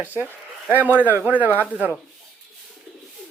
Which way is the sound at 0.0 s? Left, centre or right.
Right.